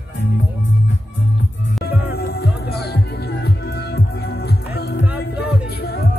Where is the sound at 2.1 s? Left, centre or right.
Left.